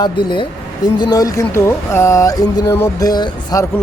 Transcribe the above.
দিলে engine oil কিন্তু ইঞ্জিনের মধ্যে সার্কুলেট।